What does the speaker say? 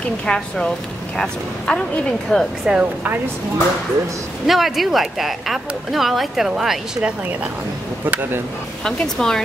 Casserole. Casserole. I don't even cook, so I just want. You like this? No, I do like that. Apple. No, I like that a lot. You should definitely get that one. We'll put that in. Pumpkin s'mores.